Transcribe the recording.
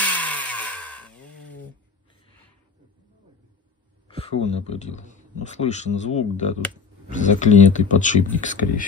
Фу, напылил. Ну, слышен звук, да, тут заклинитый подшипник, скорее всего.